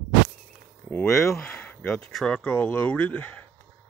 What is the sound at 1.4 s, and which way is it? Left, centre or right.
Speech, centre.